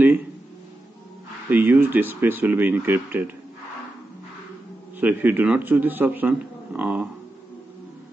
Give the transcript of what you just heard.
The used space will be encrypted. So if you do not choose this option,